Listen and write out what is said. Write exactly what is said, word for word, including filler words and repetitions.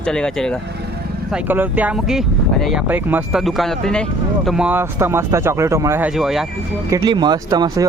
ચલેગા ચલેગા. સાયકલો ત્યાં મૂકી અને અહીંયા પર એક મસ્ત દુકાન હતી ને, તો મસ્ત મસ્ત ચોકલેટો મળે છે. જુઓ યાર, કેટલી મસ્ત મસ્ત.